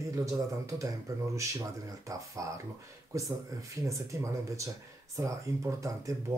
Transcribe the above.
Dirlo già da tanto tempo e non riuscivate in realtà a farlo. Questo fine settimana invece sarà importante e buono.